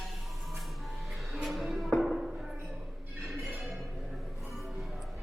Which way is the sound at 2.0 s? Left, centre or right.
Centre.